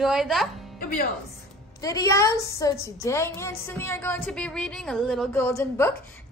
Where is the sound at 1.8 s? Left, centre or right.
Centre.